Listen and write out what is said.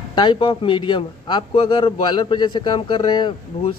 Type of medium, आपको अगर boiler पर जैसे काम कर रहे हैं,